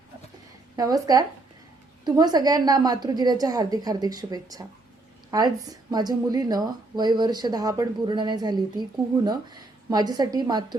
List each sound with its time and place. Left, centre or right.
0.8 s speech: centre